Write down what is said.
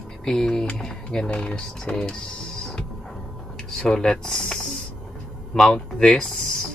Maybe I'm gonna use this. So let's mount this.